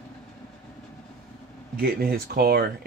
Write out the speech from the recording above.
Getting in his car.